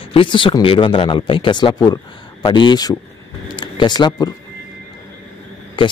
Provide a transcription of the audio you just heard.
క్రీస్తు శకం 740 కెస్లాపూర్ పడియేషు.